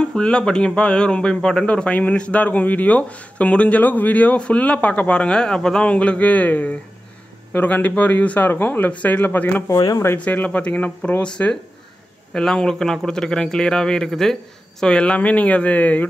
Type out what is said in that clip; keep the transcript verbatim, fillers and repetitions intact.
ஃபுல்லாக படிங்கப்பா, அது ரொம்ப இம்பார்ட்டண்ட். ஒரு ஃபைவ் மினிட்ஸ் தான் இருக்கும் வீடியோ. ஸோ முடிஞ்ச அளவுக்கு வீடியோவை ஃபுல்லாக பார்க்க பாருங்கள். அப்போ தான் உங்களுக்கு ஒரு கண்டிப்பாக ஒரு யூஸாக இருக்கும். லெஃப்ட் சைடில் பார்த்தீங்கன்னா போயம், ரைட் சைடில் பார்த்தீங்கன்னா ப்ரோஸு எல்லாம் உங்களுக்கு நான் கொடுத்துருக்குறேன், கிளியராகவே இருக்குது. ஸோ எல்லாமே நீங்கள் அது.